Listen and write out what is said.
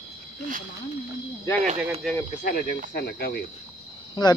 Dia mau kemana dia? Jangan, jangan, jangan ke sana, jangan ke sana, gawe. Enggak.